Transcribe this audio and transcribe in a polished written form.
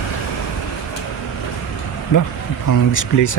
Ba, pang display sa